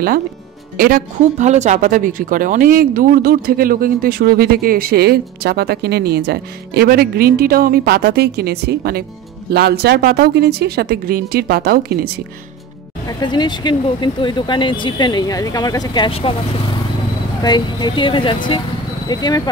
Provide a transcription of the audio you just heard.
এলাম। এরা খুব ভালো চা পাতা বিক্রি করে, অনেক দূর দূর থেকে লোকে কিন্তু এই সুরভি থেকে এসে চা পাতা কিনে নিয়ে যায়। এবারে গ্রিন টিটাও আমি পাতাতেই কিনেছি, মানে লাল চার পাতাও কিনেছি, সাথে গ্রিন টির পাতাও কিনেছি। একটা জিনিস কিনবো কিন্তু ওই দোকানে জিপে নেই, আজকে আমার কাছে ক্যাশ কম আছে, তাই এটিএমে যাচ্ছি। এটিএমের।